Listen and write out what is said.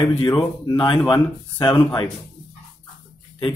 509175, ठीक।